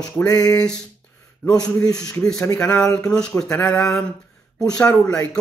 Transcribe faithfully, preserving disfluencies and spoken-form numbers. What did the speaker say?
Culés. No os olvidéis suscribirse a mi canal, que no os cuesta nada. Pulsar un like.